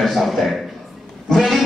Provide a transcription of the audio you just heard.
Of that. Very.